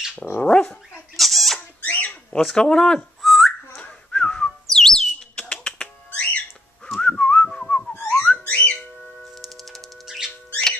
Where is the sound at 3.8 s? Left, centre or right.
Centre.